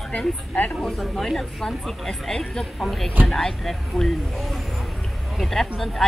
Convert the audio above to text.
Bin's, R129 SL Club vom Regionaltreff Ulm. Wir treffen uns.